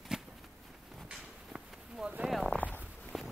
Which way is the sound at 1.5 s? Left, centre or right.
Centre.